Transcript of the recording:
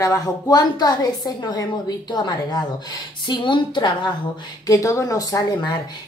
Trabajo. ¿Cuántas veces nos hemos visto amargados, sin un trabajo, que todo nos sale mal?